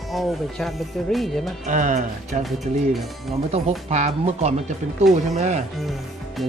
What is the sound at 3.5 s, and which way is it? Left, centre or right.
Speech, right.